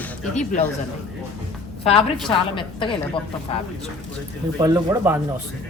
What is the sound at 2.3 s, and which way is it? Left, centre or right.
Speech, centre.